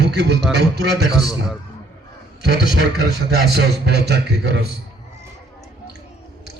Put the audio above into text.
কি বলতো, বাবু তোরা দেখোস না, তোরা তো সরকারের সাথে আসস, বড় চাকরি করস।